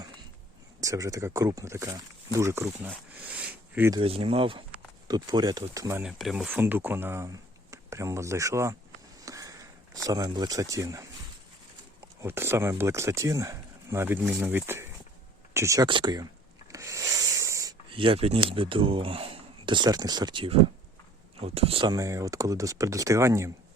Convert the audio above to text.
Це вже така крупна, така, дуже крупна. Відео знімав. Тут поряд от у мене прямо фундук, вона прямо зайшла. Саме Black Satin. От саме Black Satin, на відміну від Чичакської, я підніс би до десертних сортів. От саме от коли при достиганні.